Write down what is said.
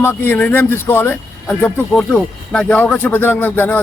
మాకు ఈ నిర్ణయం తీసుకోవాలి అని చెప్తూ కోరుతూ నాకు ఈ అవకాశం పెద్దలకు ధన్యవాదాలు.